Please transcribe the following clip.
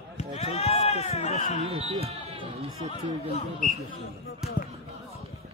저희 스포츠가 승리를 했고요. 2세트 경기를 보시겠습니다.